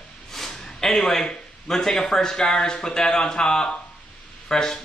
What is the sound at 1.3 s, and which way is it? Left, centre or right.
Speech, centre.